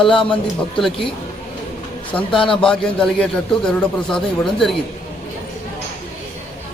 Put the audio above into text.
చాలామంది భక్తులకి సంతాన భాగ్యం కలిగేటట్టు గరుడ ప్రసాదం ఇవ్వడం జరిగింది.